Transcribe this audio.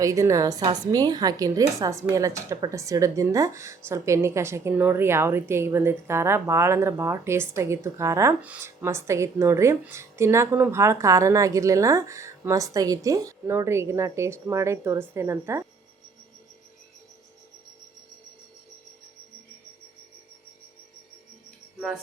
ಇದನ್ನು ಸಾಸ್ಮಿ ಹಾಕೀನಿ ರೀ. ಸಾಸ್ಮಿ ಎಲ್ಲ ಚಿಟಪಟ ಸಿಡದಿಂದ ಸ್ವಲ್ಪ ಎಣ್ಣೆ ಕಾಯಿ ಹಾಕೀನಿ ನೋಡಿರಿ ಯಾವ ರೀತಿಯಾಗಿ ಬಂದೈತೆ ಖಾರ. ಭಾಳ ಅಂದ್ರೆ ಭಾಳ ಟೇಸ್ಟ್ ಆಗಿತ್ತು ಖಾರ, ಮಸ್ತಾಗಿತ್ತು ನೋಡಿರಿ. ತಿನ್ನಾಕೂ ಭಾಳ ಖಾರನ ಆಗಿರಲಿಲ್ಲ, ಮಸ್ತಾಗೈತಿ ನೋಡಿರಿ. ಈಗ ನಾ ಟೇಸ್ಟ್ ಮಾಡಿ ತೋರಿಸ್ತೇನಂತ.